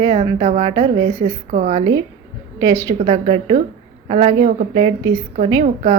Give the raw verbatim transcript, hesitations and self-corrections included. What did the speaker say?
అంత వాటర్ వేసేసుకోవాలి టేస్ట్కు తగ్గట్టు. అలాగే ఒక ప్లేట్ తీసుకొని ఒక.